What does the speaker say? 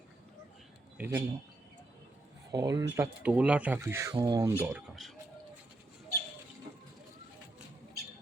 এই জন্য ফলটা তোলাটা ভীষণ দরকার।